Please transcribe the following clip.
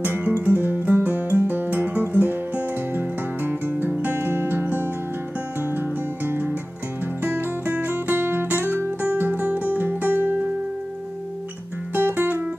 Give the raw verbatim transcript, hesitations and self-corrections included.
(no speech)